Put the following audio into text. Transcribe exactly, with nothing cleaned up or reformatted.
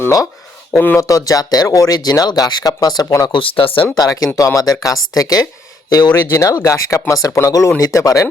উন্নত জাতের অরিজিনাল ঘাস কাপ মাছের পোনা খুঁজতেছেন, তারা কিন্তু আমাদের কাছ থেকে এই অরিজিনাল ঘাস কাপ মাছের পোনাগুলো নিতে পারেন।